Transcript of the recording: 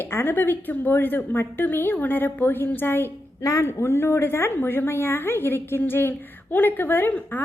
அனுபவிக்கும் பொழுது மட்டுமே உணரப் போகின்றாய். நான் உன்னோடுதான் முழுமையாக இருக்கின்றேன். உனக்கு வரும்.